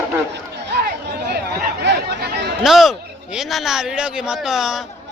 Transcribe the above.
No ఏందన్నా వీడియోకి మొత్తం?